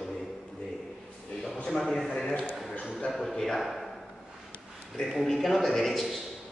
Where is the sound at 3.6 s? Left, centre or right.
Centre.